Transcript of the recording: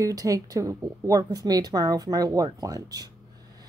Take to work with me tomorrow for my work lunch.